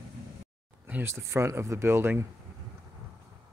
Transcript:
Here's the front of the building.